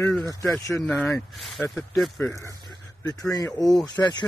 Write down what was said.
New Section 9. That's the difference between old Section.